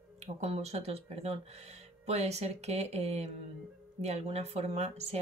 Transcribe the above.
O con vosotros, perdón, puede ser que de alguna forma sea.